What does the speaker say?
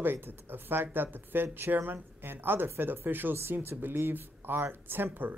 A fact that the Fed chairman and other Fed officials seem to believe are temporary.